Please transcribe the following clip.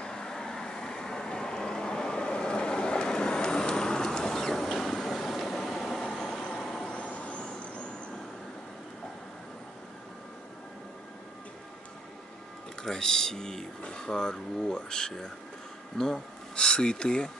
Красивые, хорошие, но сытые.